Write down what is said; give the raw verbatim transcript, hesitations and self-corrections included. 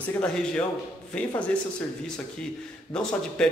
Você que é da região, vem fazer seu serviço aqui, não só de pé.